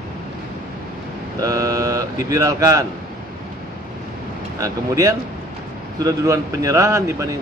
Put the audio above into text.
Diviralkan. Nah, kemudian sudah duluan penyerahan dibanding.